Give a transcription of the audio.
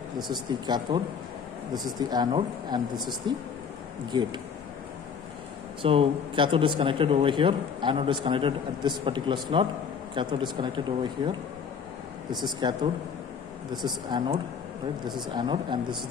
This is the cathode, this is the anode, and this is the gate. So cathode is connected over here, anode is connected at this particular slot, cathode is connected over here, this is cathode, this is anode, right? This is anode, and this is